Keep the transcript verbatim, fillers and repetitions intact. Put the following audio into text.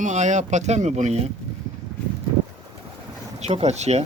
Ama ayağı paten mi bunun ya? Çok aç ya.